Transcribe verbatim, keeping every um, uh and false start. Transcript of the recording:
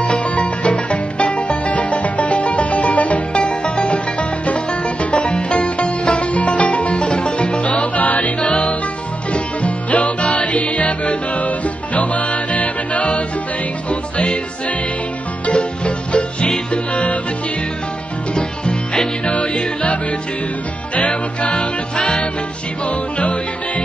Nobody knows, nobody ever knows, no one ever knows that things won't stay the same. She's in love with you, and you know you love her too. There will come a time when she won't know your name.